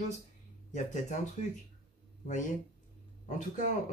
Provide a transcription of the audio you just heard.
Il y a peut-être un truc, vous voyez. En tout cas,